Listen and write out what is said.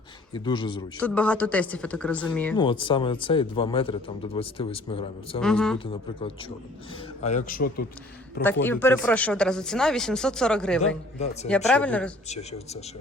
І дуже зручно. Тут багато тестів, я так розумію. Ну, от саме цей 2 метри там, до 28 грамів. Це у нас буде, наприклад, чорний. А якщо тут Так, і перепрошую одразу, ціна 840 гривень. Да, це Я правильно ще це ще.